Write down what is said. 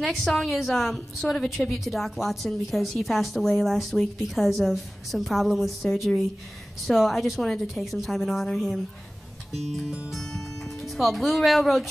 Next song is sort of a tribute to Doc Watson because he passed away last week because of some problem with surgery. So I just wanted to take some time and honor him. It's called Blue Railroad.